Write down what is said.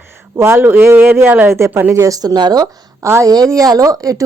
వాళ్ళు ఏ ఏరియాలో అయితే పని చేస్తున్నారో ఆ ఏరియాలో.